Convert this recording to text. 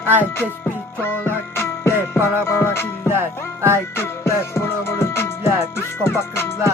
Herkes bir çorak kitle, para para killer. Erkekler vuru vuru diller, psikopat kızlar.